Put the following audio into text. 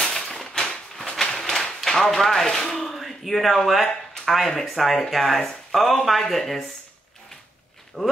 All right. You know what? I am excited, guys. Oh my goodness.